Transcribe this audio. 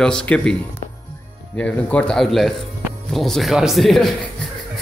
Skippy. Nu even een korte uitleg van onze gastheer.